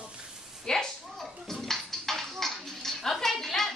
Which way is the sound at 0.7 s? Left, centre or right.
Centre.